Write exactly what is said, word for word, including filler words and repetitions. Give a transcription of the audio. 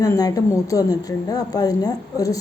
നന്നായിട്ട് മൂത്ത് വന്നിട്ടുണ്ട്. അപ്പോൾ അതിന് ഒരു